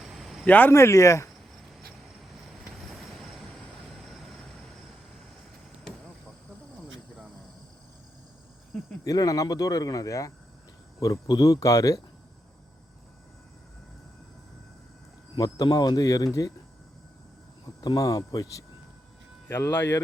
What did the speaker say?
யாருமே இல்லையே. பக்கத்தில் வந்து நிற்கிறானே. இல்லைண்ணா, நம்ம தூரம் இருக்கணும். அது ஒரு புது காரு மொத்தமாக வந்து எரிஞ்சு மொத்தமாக போயிடுச்சு. எல்லாம்.